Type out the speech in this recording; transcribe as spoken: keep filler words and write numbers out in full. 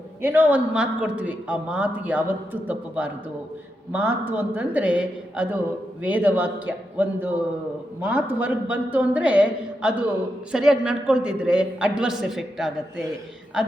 ಏನೋ ಒಂದು ಮಾತು ಕೊಡ್ತೀವಿ, ಆ ಮಾತು ಯಾವತ್ತೂ ತಪ್ಪಬಾರದು. ಮಾತು ಅಂತಂದರೆ ಅದು ವೇದವಾಕ್ಯ. ಒಂದು ಮಾತು ಹೊರಗೆ ಬಂತು ಅಂದರೆ ಅದು ಸರಿಯಾಗಿ ನಡ್ಕೊಳ್ದಿದ್ರೆ ಅಡ್ವರ್ಸ್ ಎಫೆಕ್ಟ್ ಆಗುತ್ತೆ. ಅದು.